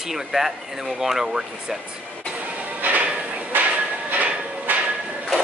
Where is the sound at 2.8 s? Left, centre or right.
Right.